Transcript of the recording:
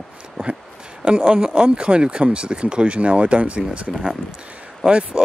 Right? And I'm kind of coming to the conclusion now, I don't think that's going to happen. I've